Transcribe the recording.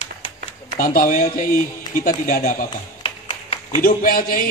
Tanpa WLCI kita tidak ada apa-apa. Hidup WLCI.